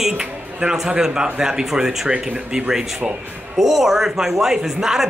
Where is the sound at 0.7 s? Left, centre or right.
Centre.